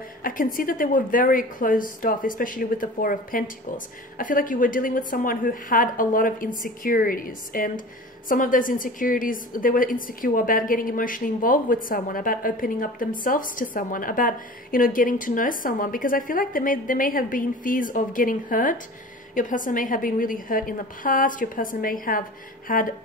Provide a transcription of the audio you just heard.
I can see that they were very closed off, especially with the Four of Pentacles. I feel like you were dealing with someone who had a lot of insecurities, and some of those insecurities, they were insecure about getting emotionally involved with someone, about opening up themselves to someone, about, you know, getting to know someone, because I feel like there may have been fears of getting hurt. Your person may have been really hurt in the past. Your person may have had